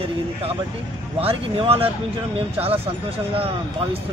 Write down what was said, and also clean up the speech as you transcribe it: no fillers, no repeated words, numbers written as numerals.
జరిగింది. కాబట్టి వారికి నివాళులర్పించడం మేము చాలా సంతోషంగా భావిస్తున్నాం.